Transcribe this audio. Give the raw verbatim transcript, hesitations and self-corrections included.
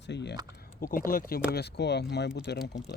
Це є. У комплекті обов'язково має бути ремкомплект.